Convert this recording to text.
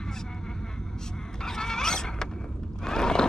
(no speech)